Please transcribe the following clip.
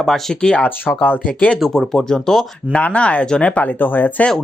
বার্ষিকী আজ সকাল থেকে দুপুর পর্যন্ত নানা আয়োজনে পালিত হয়েছে।